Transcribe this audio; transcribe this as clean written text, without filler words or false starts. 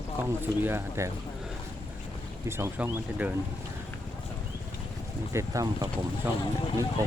กล้องสุริยาแต่ มีสองช่องมันจะเดิน มีเตตั้มกับผมช่องนิคม